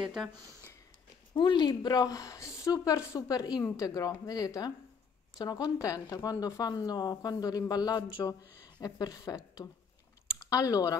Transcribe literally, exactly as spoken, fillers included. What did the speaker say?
Vedete? Un libro super super integro, vedete? Sono contenta quando fanno, quando l'imballaggio è perfetto. Allora,